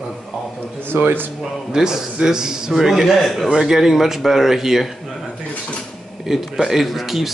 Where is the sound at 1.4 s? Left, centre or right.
Centre.